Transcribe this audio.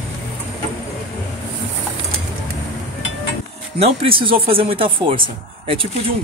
Não precisou fazer muita força. É tipo de um